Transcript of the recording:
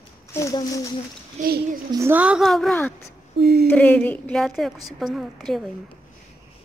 Еј, да може. Еј, влага, брат. Треви, гледате, ако се познава, трева има.